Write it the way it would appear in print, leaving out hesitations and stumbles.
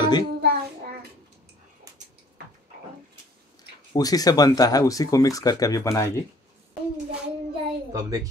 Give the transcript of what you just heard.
हल्दी उसी से बनता है, उसी को मिक्स करके अभी बनाएगी। तो अब देखिए।